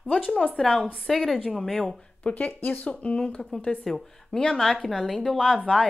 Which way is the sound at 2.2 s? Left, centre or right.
Left.